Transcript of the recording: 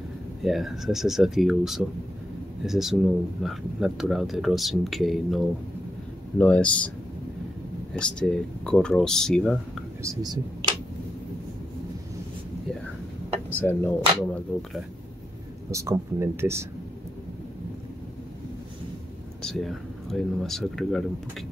Yeah, ese es el que yo uso. Ese es uno natural de rosin que no es corrosiva, creo que se dice. Yeah. O sea, no malogra los componentes. So yeah, voy nomás a agregar un poquito.